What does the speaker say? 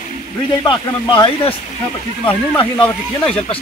Vídeo aí bacana demais aí, nesse canto aqui que nós nem imaginava que tinha, né, gente? Parece